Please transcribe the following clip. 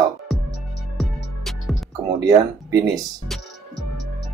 Kemudian finish.